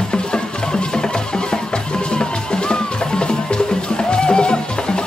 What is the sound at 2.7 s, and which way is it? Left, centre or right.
Music, left.